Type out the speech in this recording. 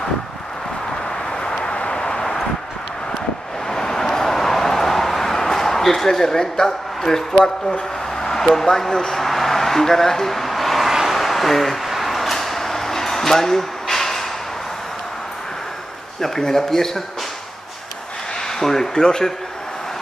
Dúplex de renta, 3 cuartos, 2 baños, un garaje, baño, la primera pieza con el closet.